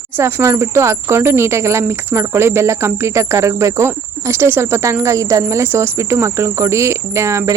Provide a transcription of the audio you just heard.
Of ಮಾಡಿಬಿಟ್ಟು ಹಾಕ್ಕೊಂಡು ನೀಟಾಗೆಲ್ಲ mix ಮಾಡ್ಕೊಳ್ಳಿ. ಬೆಲ್ಲ ಕಂಪ್ಲೀಟಾಗಿ ಕರಗಬೇಕು ಅಷ್ಟೇ. ಸ್ವಲ್ಪ ತಣ್ಣಗಾಗಿದ್ದಾದ್ಮೇಲೆ ಸೋಸ್ಬಿಟ್ಟು ಮಕ್ಳಿಗೆ ಕೊಡಿ.